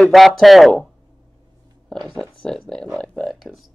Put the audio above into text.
Votto. I always have to say his name like that because